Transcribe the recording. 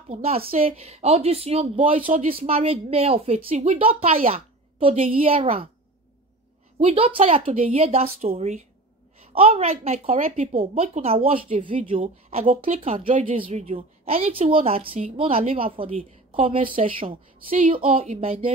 Happen now say all these young boys, all these married men of a thing, we don tire to dey hear am. We don tire to dey hear that story. All right, my correct people, make una watch the video. I go click and join this video. Anything wey una think, make una leave am for the comment section. See you all in my next.